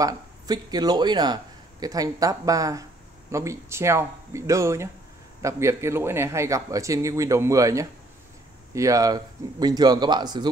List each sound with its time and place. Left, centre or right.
0.0 s a man's voice: centre